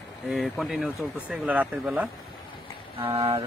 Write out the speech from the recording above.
Continue চলতেছে এগুলো রাতের বেলা। আর